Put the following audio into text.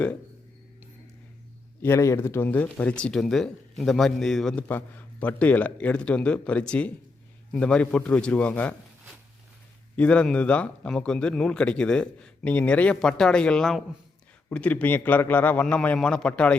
இலையை எடுத்துகிட்டு வந்து பறிச்சிட்டு வந்து இந்த மாதிரி இது வந்து பட்டு இலை எடுத்துகிட்டு வந்து பறித்து இந்த மாதிரி பொட்டு வச்சுருவாங்க. இதில் இருந்து தான் நமக்கு வந்து நூல் கிடைக்கிது. நீங்கள் நிறைய பட்டாடைகள்லாம் உடுத்திருப்பீங்க, கலர் கலராக வண்ணமயமான பட்டாடை.